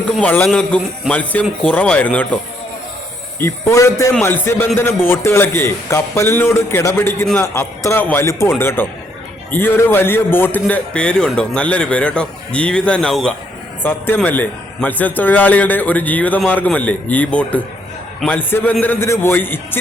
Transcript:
വള്ളങ്ങൾക്കും മത്സ്യം കുറവായിരുന്നു കേട്ടോ. ഇപ്പോഴത്തെ മത്സ്യബന്ധന ബോട്ടുകളൊക്കെ കപ്പലിനോട് കിടപിടിക്കുന്ന അത്ര വലുപ്പമുണ്ട് കേട്ടോ. ഈ ഒരു വലിയ ബോട്ടിന്റെ പേര് കണ്ടോ, നല്ലൊരു പേര് കേട്ടോ, ജീവിത നൗക. സത്യമല്ലേ, മത്സ്യത്തൊഴിലാളികളുടെ ഒരു ജീവിതമാർഗമല്ലേ ഈ ബോട്ട്. മത്സ്യബന്ധനത്തിന് പോയി ഇച്ചിരി.